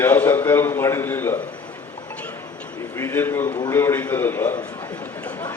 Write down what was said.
ಯಾವ ಸರ್ಕಾರ ಮಾಡಿರ್ಲಿಲ್ಲ. ಈ ಬಿಜೆಪಿ ಅವರು ಬುರುಡೆ ಹೊಡಿತಾರಲ್ಲ.